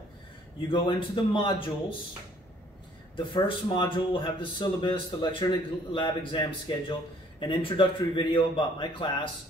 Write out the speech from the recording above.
You go into the modules. The first module will have the syllabus, the lecture and lab exam schedule, an introductory video about my class.